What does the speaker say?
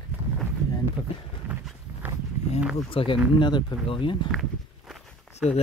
And it looks like another pavilion. So.